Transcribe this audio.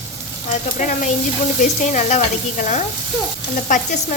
அதுக்கப்புறம் நம்ம இஞ்சி பூண்டு பேஸ்ட்டையும் நல்லா வதக்கிக்கலாம். அந்த பச்சை ஸ்மெல்.